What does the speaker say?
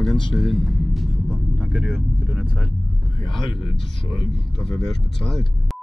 Ganz schnell hin. Super, danke dir für deine Zeit. Ja, dafür wäre ich bezahlt.